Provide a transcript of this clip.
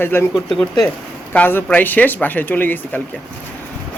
ফাইজলামি করতে করতে কাজও প্রায় শেষ, বাসায় চলে গেছি কালকে।